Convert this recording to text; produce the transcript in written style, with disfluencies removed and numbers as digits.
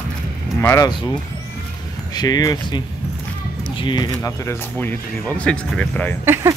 Mar azul, cheio assim de naturezas bonitas em volta. Não sei descrever praia.